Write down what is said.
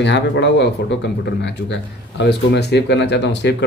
यहाँ पे पड़ा हुआ, फोटो कंप्यूटर में आ चुका है। अब इसको मैं सेव करना चाहता हूँ, सेव कर।